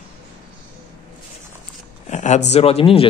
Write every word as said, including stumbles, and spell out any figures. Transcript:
هاد ال zéro هادي منين جات؟